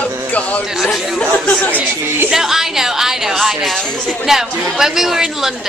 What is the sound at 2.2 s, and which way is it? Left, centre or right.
A woman's voice, centre.